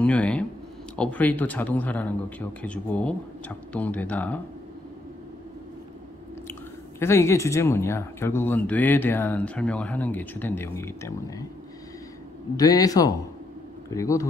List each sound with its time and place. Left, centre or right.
0.0 s speech: centre
7.0 s speech: centre
12.5 s a man's voice: centre